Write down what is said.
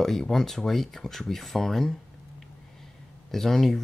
Eat once a week, which will be fine. There's only